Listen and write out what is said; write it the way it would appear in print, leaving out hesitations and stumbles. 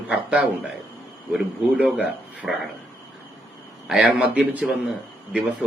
ഭർത്താവുണ്ടായിരുന്നു, ഒരു ഭൂലോക ഫ്രാഡ്. അയാൾ മദ്യപിച്ച് വന്ന് ദിവസവും